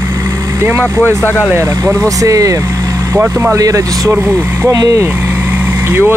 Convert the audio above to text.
Tem uma coisa, tá, galera? Quando você corta uma leira de sorgo comum e